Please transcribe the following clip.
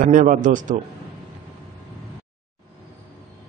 धन्यवाद दोस्तों।